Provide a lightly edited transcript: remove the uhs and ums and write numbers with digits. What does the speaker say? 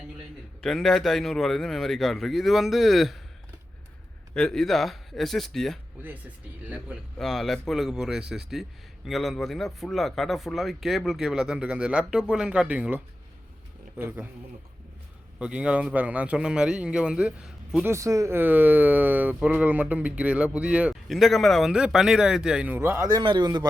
500லேருந்து இருக்குது. 2500 ரூபாலேருந்து memory card இருக்குது. இது வந்து இதா எஸ்எஸ்டியா? புது எஸ்எஸ்டி லேப்புகளுக்கு. ஆ, லேப்புகளுக்கு போகிற எஸ்எஸ்டி. இங்கெல்லாம் வந்து பார்த்தீங்கன்னா ஃபுல்லாக கடை ஃபுல்லாகவே கேபிளாக தான் இருக்குது. அந்த லேப்டாப்புகளையும் காட்டுவீங்களோ? இருக்கா? முன்னுக்கு. ஓகே, இங்கே வந்து பாருங்கள், நான் சொன்ன மாதிரி இங்கே வந்து புதுசு பொருட்கள் மட்டும் விற்கிறதில்ல. புதிய இந்த கேமரா வந்து 12,500 ரூவா. அதே மாதிரி வந்து.